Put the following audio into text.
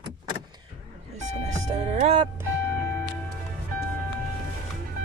Just gonna start her up.